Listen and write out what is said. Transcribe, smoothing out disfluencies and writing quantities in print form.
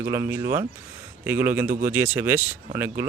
এগুলো মিলওয়ার্ম, এগুলো কিন্তু গজিয়েছে বেশ অনেকগুলো।